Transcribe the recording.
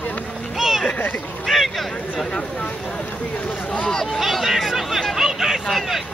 Hold. Engage. Hold there something. Hold there something.